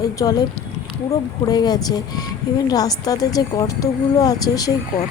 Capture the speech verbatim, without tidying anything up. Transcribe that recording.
জলে পুরো ভরে গেছে। ইভেন রাস্তাতে যে গর্তগুলো আছে সেই গর্ত।